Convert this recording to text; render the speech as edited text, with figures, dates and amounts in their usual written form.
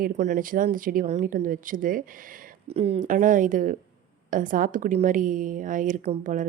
இருக்கும்னு நினச்சி தான் அந்த செடி வாங்கிட்டு வந்து வச்சுது. ஆனால் இது சாத்துக்குடி மாதிரி ஆகிருக்கும் போல.